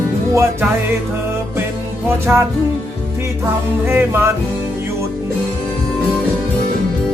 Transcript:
หัวใจเธอเป็นเพราะฉันที่ทำให้มันหยุด